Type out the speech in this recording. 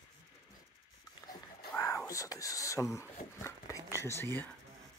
Wow, so there's some pictures here.